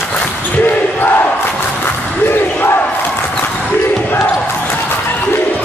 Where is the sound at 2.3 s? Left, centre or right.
Left.